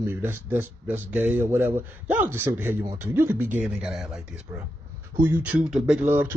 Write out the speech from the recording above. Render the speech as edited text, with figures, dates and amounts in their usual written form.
That's gay or whatever. Y'all just say what the hell you want to. You can be gay and ain't gotta act like this, bro. Who you choose to make love to.